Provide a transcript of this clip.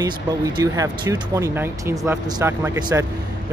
But we do have two 2019s left in stock, and like I said,